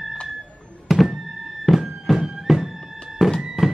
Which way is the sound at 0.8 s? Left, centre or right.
Centre.